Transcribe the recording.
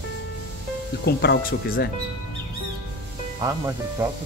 E comprar o que o senhor quiser? Ah, mas o próprio.